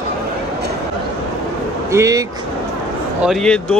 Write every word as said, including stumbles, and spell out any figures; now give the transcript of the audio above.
एक और ये दो।